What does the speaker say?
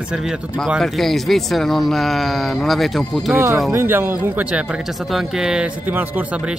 Servire a tutti quanti. Ma Perché in Svizzera non avete un punto di ritrovo? Noi andiamo ovunque c'è, perché c'è stato anche settimana scorsa a Brescia.